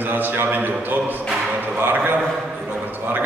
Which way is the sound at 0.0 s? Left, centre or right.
Right.